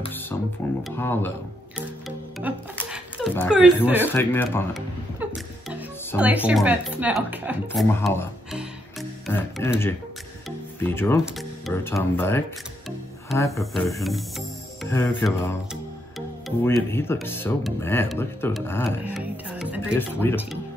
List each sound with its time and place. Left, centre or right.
0.3 s music: centre
0.8 s speech: centre
1.8 s music: centre
4.0 s speech: centre
5.2 s speech: centre
7.9 s speech: centre
19.0 s music: centre